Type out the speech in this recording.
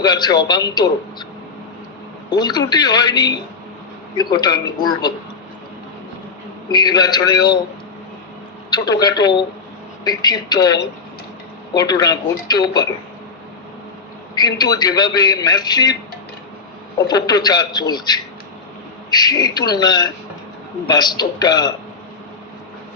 আছে অবান্তর। ভুল ত্রুটি হয়নি এ কথা আমি বলবো না। নির্বাচনেও ছোটখাটো বিক্ষিপ্ত ঘটনা ঘটতেও পারে, কিন্তু যেভাবে ম্যাসিভ অপপ্রচার চলছে সেই তুলনায় বাস্তবটা।